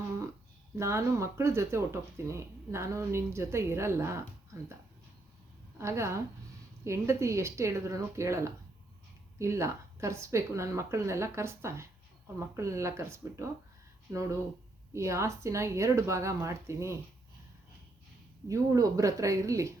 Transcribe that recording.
ನಾನು ಮಕ್ಕಳ ಜೊತೆ ಹೊರ್ಟೋಗ್ತೀನಿ, ನಾನು ನಿನ್ನ ಜೊತೆ ಇರಲ್ಲ ಅಂತ. ಆಗ ಹೆಂಡತಿ ಎಷ್ಟು ಹೇಳಿದ್ರೂ ಕೇಳಲ್ಲ. ಇಲ್ಲ, ಕರೆಸ್ಬೇಕು, ನನ್ನ ಮಕ್ಕಳನ್ನೆಲ್ಲ ಕರೆಸ್ತಾನೆ. ಅವ್ರ ಮಕ್ಕಳನ್ನೆಲ್ಲ ಕರೆಸ್ಬಿಟ್ಟು, ನೋಡು, ಈ ಆಸ್ತಿನ ಎರಡು ಭಾಗ ಮಾಡ್ತೀನಿ, ಇವಳು ಒಬ್ಬರ ಹತ್ರ ಇರಲಿ.